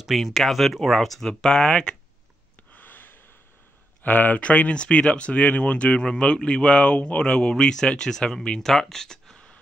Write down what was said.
Been gathered or out of the bag. Training speed ups are the only one doing remotely well. Oh no, well, researchers haven't been touched.